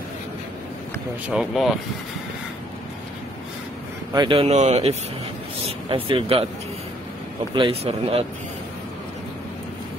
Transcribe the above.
Masya Allah. I don't know if I still got a place or not.